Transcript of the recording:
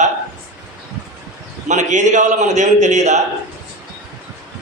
మనకి ఏది కావాలో మన దేవునికి తెలియదా?